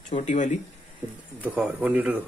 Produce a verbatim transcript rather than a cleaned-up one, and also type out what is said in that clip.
छोटी वाली। दिखा, वो नीडल।